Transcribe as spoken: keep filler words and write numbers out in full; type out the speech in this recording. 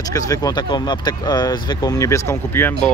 Zwykłą taką aptek, e, zwykłą niebieską kupiłem, bo